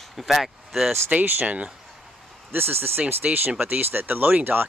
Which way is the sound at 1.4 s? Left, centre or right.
Right.